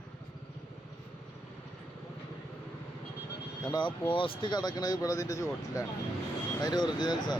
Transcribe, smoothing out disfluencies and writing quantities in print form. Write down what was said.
കണ്ടോ, ആ പോസ്റ്റ് കിടക്കണത് ഇവിടെ ഇതിന്റെ ചുവട്ടിലാണ്. അതിന്റെ ഒറിജിനൽ സാധനം.